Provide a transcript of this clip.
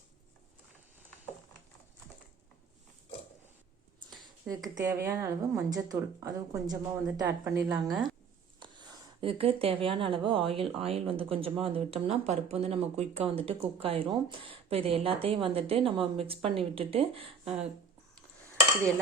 இதுக்கு தேவையான அளவு மஞ்சத்தூள் அதுவும் கொஞ்சமாக வந்துட்டு ஆட் பண்ணிடலாங்க. இதுக்கு தேவையான அளவு ஆயில் வந்து கொஞ்சமாக வந்து விட்டோம்னா பருப்பு வந்து நம்ம குயிக்காக வந்துட்டு குக் ஆயிரும். இப்போ இது எல்லாத்தையும் வந்துட்டு நம்ம மிக்ஸ் பண்ணி விட்டுட்டு இது.